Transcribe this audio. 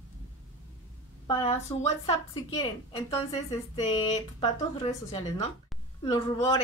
Para su WhatsApp si quieren. Entonces, para todas sus redes sociales, ¿no? Los rubores.